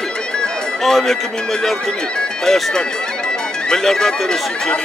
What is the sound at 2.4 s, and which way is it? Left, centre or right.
Speech, centre.